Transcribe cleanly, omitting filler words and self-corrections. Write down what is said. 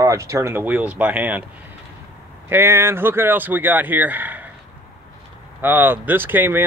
Turning the wheels by hand. And look what else we got here. This came in.